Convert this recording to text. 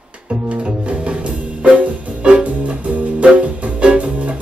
(no speech)